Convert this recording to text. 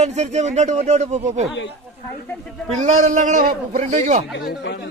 അനുസരിച്ച് മുന്നോട്ട് മുന്നോട്ട് പോ, പോ, പോ. പിള്ളേരെല്ലാം കൂടെ ഫ്രണ്ടിലേക്ക് വാ.